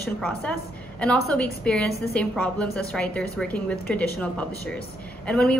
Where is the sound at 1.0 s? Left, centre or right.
Centre.